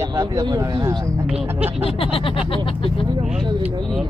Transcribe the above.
Rápido, pues no había nada. No, te genera mucha adrenalina.